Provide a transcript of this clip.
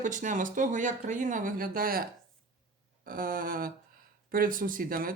Почнемо з того, як країна виглядає перед сусідами.